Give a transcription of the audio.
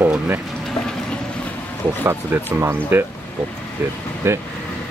こうね、こう2つでつまんで取ってって。